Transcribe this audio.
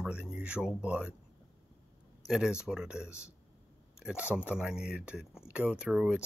Than usual, but it is what it is. It's something I needed to go through. It's